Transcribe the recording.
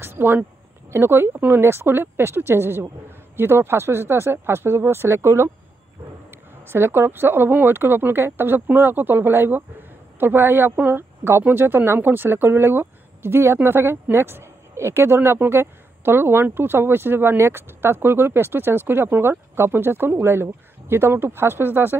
1 এনেকৈ আপোনালোকে নেক্সট কৰিলে পেজটো চেঞ্জ হৈ যাব। যিহেতু আমাৰ ফাৰ্ষ্ট পেজতে আছে, ফাৰ্ষ্ট পেজৰ পৰা চিলেক্ট কৰি ল'ম। চিলেক্ট কৰাৰ পিছত অলপ সময় ৱেইট কৰিব আপোনালোকে। তাৰপিছত পুনৰ আকৌ তলফালে আহিব। তলফালে আহি আপোনাৰ গাঁও পঞ্চায়তৰ নামখন চিলেক্ট কৰিব লাগিব। যদি ইয়াত নাথাকে, নেক্সট। একেধৰণে আপোনালোকে তলত 1 2 চাব পাৰিছে বা নেক্সট তাত কৰি কৰি পেজটো চেঞ্জ কৰি আপোনালোকৰ গাঁও পঞ্চায়তখন ওলাই ল'ব। যিহেতু আমাৰতো ফাৰ্ষ্ট পেজত আছে।